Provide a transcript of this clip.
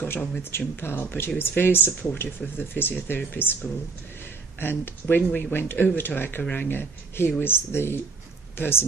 Got on with Jim Powell, but he was very supportive of the physiotherapy school. And when we went over to Akoranga, he was the person